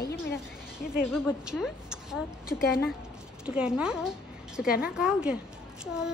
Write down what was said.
ये मेरा ये फेवरेट बच्चा। सुकैना सुकैना सुकैना कहाँ हो गया?